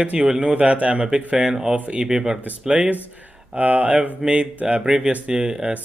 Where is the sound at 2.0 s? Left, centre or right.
Centre.